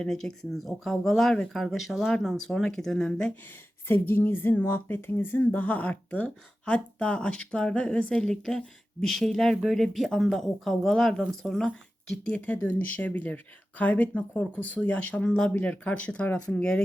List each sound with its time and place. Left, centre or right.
0.0 s speech: centre
3.4 s speech: left; by 11.7 s centre
12.3 s speech: left